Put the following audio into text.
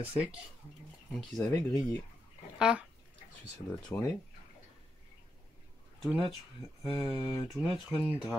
Sec, donc ils avaient grillé. Ah. Parce que ça doit tourner. Do not run dry.